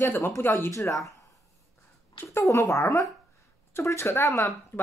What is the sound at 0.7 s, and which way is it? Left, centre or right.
Speech, left.